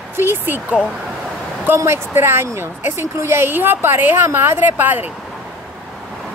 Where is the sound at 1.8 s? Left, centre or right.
Right.